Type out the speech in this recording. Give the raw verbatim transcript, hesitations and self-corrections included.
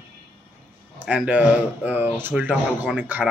And শরীরটাও হালকা অনেক খারাপ।